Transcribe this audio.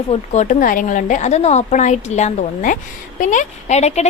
Food കോർട്ടും കാര്യങ്ങളുണ്ട്. അതൊന്നും open ആയിട്ടില്ല എന്ന് തോന്നുന്നേ. പിന്നെ ഇടയ്ക്കിടയ്ക്ക്.